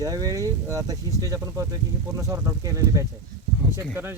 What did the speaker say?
ज्यावेळी आता ही स्टेज आपण पाहतोय की ही पूर्ण सॉर्ट आउट केलेली बॅच आहे. शेतकऱ्यांना.